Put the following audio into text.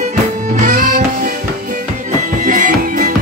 (no speech)